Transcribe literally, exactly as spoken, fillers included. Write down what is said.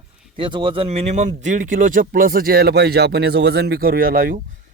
त्याचं वजन मिनिमम दीड किलोच्या प्लसच यायला पाहिजे. आपण याचं वजन बी करूया लाईव्ह.